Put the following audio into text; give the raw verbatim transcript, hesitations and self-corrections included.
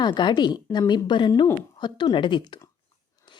ಗಾಡಿ ನಮ್ಮಿಬ್ಬರನ್ನೂ ಹೊತ್ತು ನಡೆದಿತ್ತು.